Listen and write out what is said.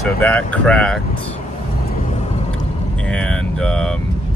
So that cracked, and